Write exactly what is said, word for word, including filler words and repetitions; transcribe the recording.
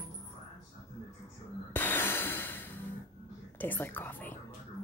Tastes like coffee.